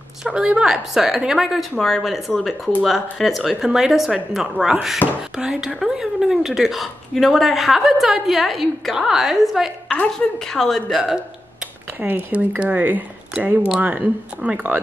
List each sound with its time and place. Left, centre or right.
0.2 s a woman's voice: centre
5.0 s speech: left
5.4 s a woman's voice: centre
10.1 s a woman's voice: centre
10.9 s a woman's voice: centre
12.0 s speech: right